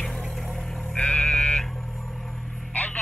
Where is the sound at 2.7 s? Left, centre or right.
Left.